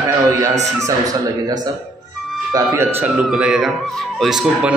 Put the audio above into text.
है और यहाँ शीशा उसा लगेगा सब, काफ़ी अच्छा लुक लगेगा। और इसको बन।